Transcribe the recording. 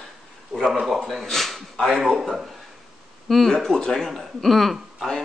Och ramlar baklänges. I am open. Då är jag påträngande. I am